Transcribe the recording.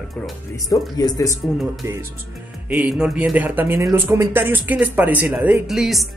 Crow, ¿listo? Y este es uno de esos. No olviden dejar también en los comentarios qué les parece la decklist.